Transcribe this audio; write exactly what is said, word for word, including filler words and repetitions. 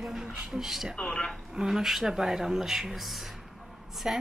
İşte Manoş'la bayramlaşıyoruz. Sen?